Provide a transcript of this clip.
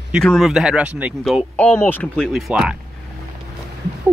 You can remove the headrest and they can go almost completely flat.